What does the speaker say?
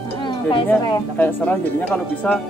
Jadinya kayak serai. Jadinya kalau bisa.